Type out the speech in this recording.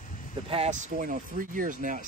The past going on 3 years now.